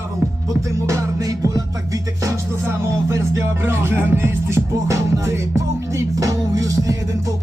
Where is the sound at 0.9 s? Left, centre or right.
Right.